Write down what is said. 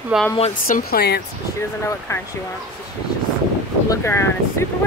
Mom wants some plants, but she doesn't know what kind she wants, so she's just looking around. It's super